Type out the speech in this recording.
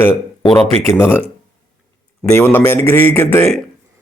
ഉറപ്പിക്കുന്നത്. ദൈവം നമ്മെ അനുഗ്രഹിക്കട്ടെ.